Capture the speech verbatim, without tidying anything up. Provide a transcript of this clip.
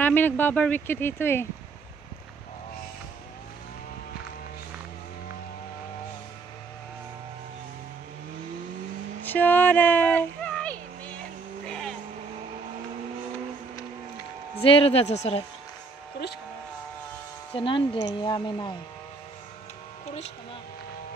Marami nagbabarbecue dito eh. Choray. Zero だぞそれ。これしかない。じゃあなんでやめない？これしかない。